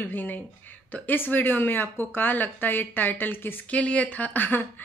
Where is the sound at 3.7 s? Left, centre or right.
Left.